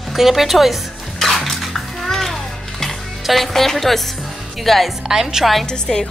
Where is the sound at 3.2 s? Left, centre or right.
Centre.